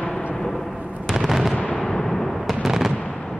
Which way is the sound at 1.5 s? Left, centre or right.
Left.